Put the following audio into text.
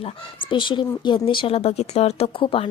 Specially यज्ञेशाला बघितल्यावर तर खूप.